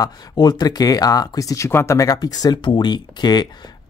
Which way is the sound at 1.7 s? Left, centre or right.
Left.